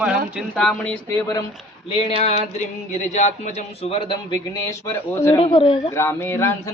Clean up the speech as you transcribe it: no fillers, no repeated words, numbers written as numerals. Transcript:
चिंतामणिस्तेवरं लेण्याद्रिं गिरिजात्मजं सुवर्धं विघ्नेश्वर ओझरं ग्रामे रांझन.